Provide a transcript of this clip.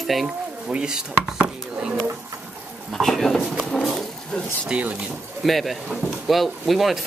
Thing. Will you stop stealing my shirt? You're stealing it. Maybe. Well, we wanted to.